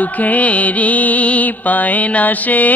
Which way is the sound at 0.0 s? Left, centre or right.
Left.